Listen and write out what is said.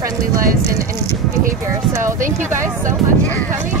Friendly lives and behavior. So thank you guys so much for coming.